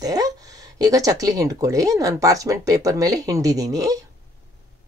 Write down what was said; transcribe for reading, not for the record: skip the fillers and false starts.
ಈಗ ಚಕ್ಲಿ ಹಿಂಡ್ಕೊಳ್ಳಿ. ನಾನು parchment paper ಮೇಲೆ ಹಿಂಡಿದ್ದೀನಿ.